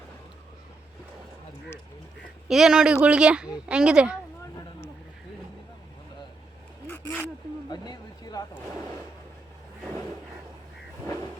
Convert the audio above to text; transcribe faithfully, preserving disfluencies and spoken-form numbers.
ಇದೆ ನೋಡಿ ಗುಳಿಗೆ ಹೆಂಗಿದೆ. ಹದಿನೈದು ಚೀಲ ಆತವ.